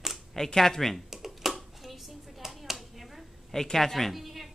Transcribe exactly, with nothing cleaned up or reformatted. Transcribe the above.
Hey, Catherine. Can you sing for Daddy on the camera? Hey, Catherine. Daddy in your hair.